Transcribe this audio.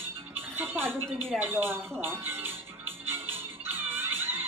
Nakakapagod itong ginagawa ko, ah.